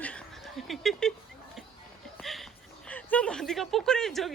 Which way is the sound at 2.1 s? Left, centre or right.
Centre.